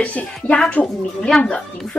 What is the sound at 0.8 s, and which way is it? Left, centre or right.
Speech, left.